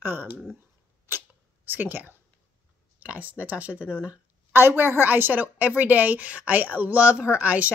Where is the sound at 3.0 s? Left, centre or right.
Right.